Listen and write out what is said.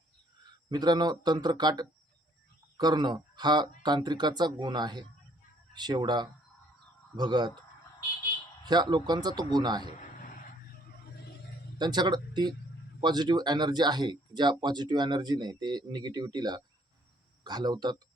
मित्रांनो, तंत्रकाट करणं हा तांत्रिकाचा गुण आहे. शेवडा, भगत ह्या लोकांचा तो गुण आहे. त्यांच्याकडं ती पॉझिटिव्ह एनर्जी आहे, ज्या पॉझिटिव्ह एनर्जीने ते निगेटिव्हिटीला घालवतात.